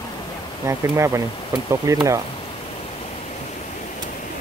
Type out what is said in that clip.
ย่างขึ้นเมือบัดนี้ ฝนตกรินแล้ว